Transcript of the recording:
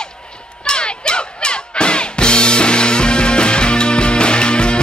5, 6, 7, 8.